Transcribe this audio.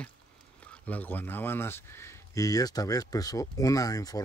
Las guanábanas. Y esta vez pues una información.